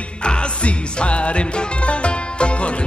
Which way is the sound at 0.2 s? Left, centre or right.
Left.